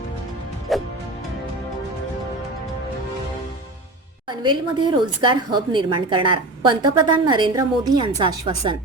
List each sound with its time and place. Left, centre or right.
0.7 s music: centre
4.3 s a woman's voice: centre